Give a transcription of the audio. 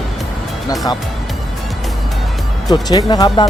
นะครับ จุดเช็คนะครับด้าน